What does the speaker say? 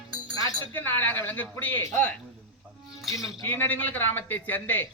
நாட்டுக்கு நாடாக விளங்கக்கூடிய இன்னும் கீழ்நடுங்கல் கிராமத்தை சேர்ந்த.